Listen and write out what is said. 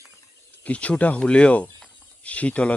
কিছুটা হলেও শীতলতা।